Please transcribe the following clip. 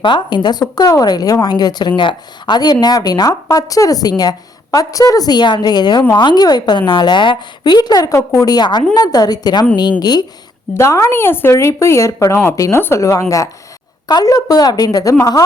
இந்த சுக்கிர உரையிலையும் வாங்கி வச்சிருங்க. அது என்ன அப்படின்னா பச்சரிசிங்க. பச்சரிசியை அன்றைய தினம் வாங்கி வைப்பதனால வீட்டில் இருக்கக்கூடிய அன்ன தரித்திரம் நீங்கி தானிய செழிப்பு ஏற்படும் அப்படின்னு சொல்லுவாங்க. கல்லுப்பு அப்படின்றது மகா